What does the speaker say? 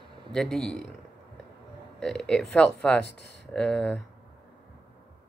Jadi it felt fast.